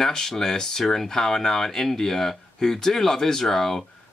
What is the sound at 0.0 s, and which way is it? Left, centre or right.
Speech, centre.